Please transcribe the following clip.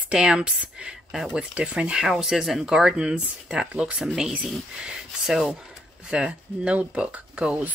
Stamps with different houses and gardens. That looks amazing. So the notebook goes.